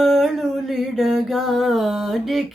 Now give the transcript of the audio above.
లిడగా.